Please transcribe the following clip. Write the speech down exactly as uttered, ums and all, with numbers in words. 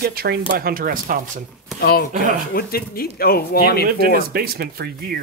Get trained by Hunter S. Thompson. Oh gosh, what did he? Oh, well, I mean, he lived in his basement for years.